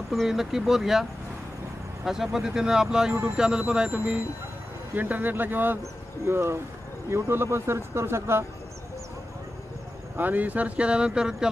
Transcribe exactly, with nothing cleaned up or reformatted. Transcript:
तुम्ही नक्की बोध घ्या. अशा पद्धतीनं आपला यूट्यूब चॅनल पण आहे, तुम्ही इंटरनेटला किंवा यूट्यूबला पण सर्च करू शकता आणि सर्च केल्यानंतर त्याला.